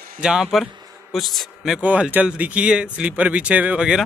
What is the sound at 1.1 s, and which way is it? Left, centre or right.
Speech, centre.